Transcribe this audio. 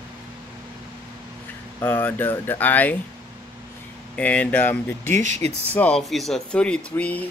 The eye, and the dish itself is a 33